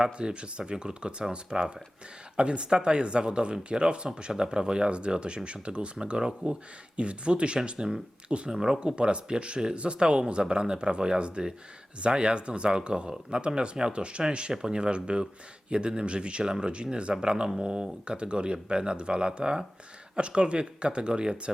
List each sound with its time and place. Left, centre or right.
0.0 s speech: right